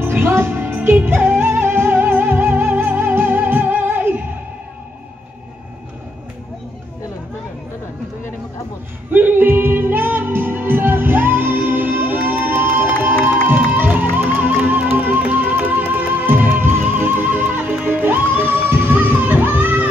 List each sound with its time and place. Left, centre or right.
0.0 s music: right
9.1 s music: right